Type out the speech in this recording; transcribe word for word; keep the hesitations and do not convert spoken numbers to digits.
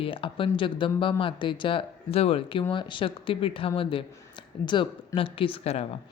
आपण जगदंबा मातेच्या जवळ किंवा शक्तिपीठामध्ये जप नक्कीच करावा.